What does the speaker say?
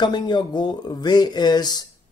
Coming your way is